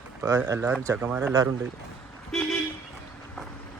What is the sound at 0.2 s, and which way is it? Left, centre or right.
Speech, centre.